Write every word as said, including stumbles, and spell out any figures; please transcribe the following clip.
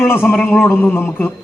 ഉള്ള സമരങ്ങളോടൊന്നും നമുക്ക്.